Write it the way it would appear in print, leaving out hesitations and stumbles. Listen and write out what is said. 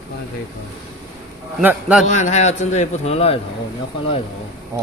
偷换可以偷换。那偷换它要针对不同的捞水头，你要换捞水头。